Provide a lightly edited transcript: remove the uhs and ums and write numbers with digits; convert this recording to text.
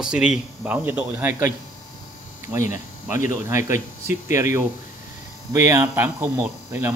LCD báo nhiệt độ hai kênh. Các bác nhìn này, báo nhiệt độ hai kênh, stereo VA801, đây là.